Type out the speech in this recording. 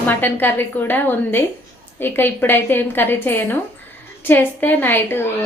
Mutton curry కూడా ఉంది. ఇక ఇప్పుడైతే ఏం కర్రీ చేయను, చేస్తే నైట్.